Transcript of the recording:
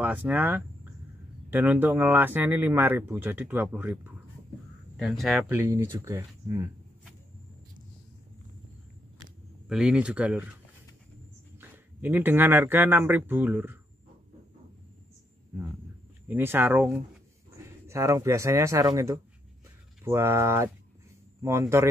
Asnya. Dan untuk ngelasnya ini 5.000, jadi 20.000. Dan saya beli ini juga. Beli ini juga lur. Ini dengan harga 6.000 lur. Ini sarung. Sarung biasanya sarung itu buat motor.